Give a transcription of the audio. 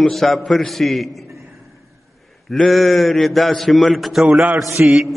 مسافر سي، لرې داسې ملک ته ولاړ سي.